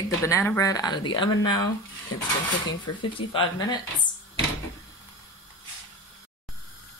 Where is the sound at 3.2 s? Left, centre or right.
Centre.